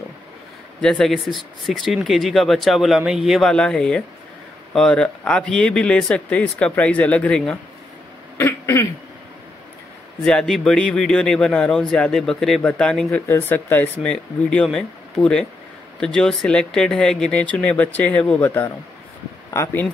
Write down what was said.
जैसा कि 16 kg का बच्चा बोला मैं, ये वाला है ये, और आप ये भी ले सकते हैं, इसका प्राइस अलग रहेगा। ज़्यादा बड़ी वीडियो नहीं बना रहा हूँ, ज़्यादा बकरे बता नहीं सकता इसमें वीडियो में पूरे, तो जो सिलेक्टेड है, गिने चुने बच्चे हैं वो बता रहा हूँ। आप इन।